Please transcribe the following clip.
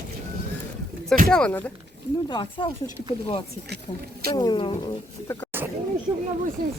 Це вся вона, да? Ну так, да, ця ушочки по 20 така. Та ні, ну, така. Ну, щоб на 80.